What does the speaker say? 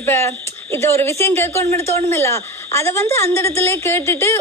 இப்ப இது ஒரு விஷயம் கேட்கணும்னு தோணுமில்ல, அதை வந்து அந்த இடத்துல கேட்டுட்டு.